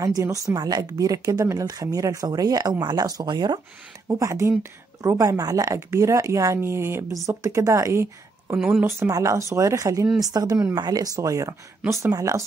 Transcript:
عندي نص معلقة كبيرة كده من الخميرة الفورية أو معلقة صغيرة، وبعدين ربع معلقة كبيرة، يعني بالظبط كده إيه نقول نص معلقة صغيرة، خلينا نستخدم المعالق الصغيرة، نص معلقة.